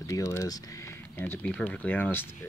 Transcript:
The deal is. And to be perfectly honest,